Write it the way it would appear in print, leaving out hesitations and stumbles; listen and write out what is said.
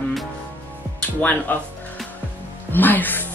One of my